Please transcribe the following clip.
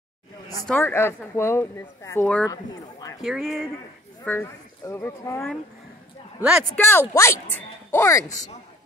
Start of quote 4 period, first overtime. Let's go, white, orange.